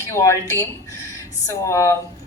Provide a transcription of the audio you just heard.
You all, team. So.